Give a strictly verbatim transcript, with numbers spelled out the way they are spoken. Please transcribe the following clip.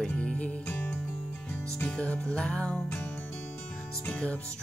Speak up loud, speak up strong.